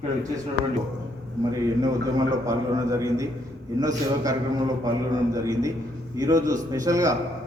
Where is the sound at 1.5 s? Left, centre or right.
Centre.